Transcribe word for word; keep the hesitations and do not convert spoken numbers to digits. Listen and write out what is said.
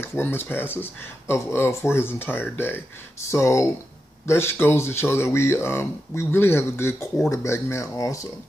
Four missed passes of uh, for his entire day. So that goes to show that we um, we really have a good quarterback now also.